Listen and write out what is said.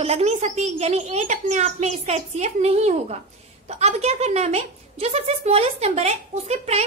लग नहीं सकती, यानी 8 अपने आप में इसका HCF नहीं होगा। तो अब क्या करना है हमें, जो सबसे स्मॉलेस्ट नंबर है उसके प्राइम।